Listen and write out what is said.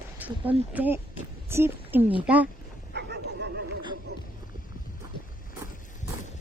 두 번째 집입니다.